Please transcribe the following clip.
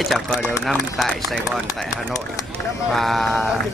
Chào cờ đầu năm tại Sài Gòn, tại Hà Nội và.